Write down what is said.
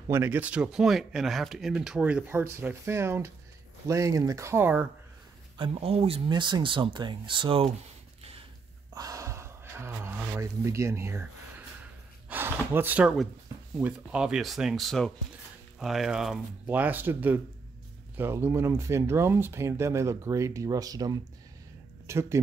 When it gets to a point and I have to inventory the parts that I found laying in the car, I'm always missing something. So how do I even begin here? Let's start with obvious things. So I blasted the aluminum fin drums, painted them, they look great, derusted them. Took the